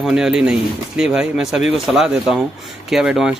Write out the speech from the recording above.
होने वाली नहीं है। इसलिए भाई मैं सभी को सलाह देता हूँ कि आप एडवांस।